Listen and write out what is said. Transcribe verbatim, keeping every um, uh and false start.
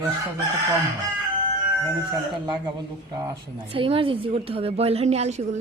গ্যাসটা যাতে কম হয়। এখানে ফ্যানটা লাগাবো, লোকটা আসে নাই। স্যার, ইমার্জেন্সি করতে হবে, বয়লার নিয়ে আলসি করলে।